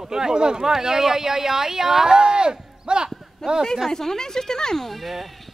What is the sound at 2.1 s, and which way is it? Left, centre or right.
Speech, right.